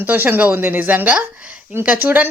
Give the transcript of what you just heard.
సంతోషంగా ఉంది నిజంగా. ఇంకా చూడండి.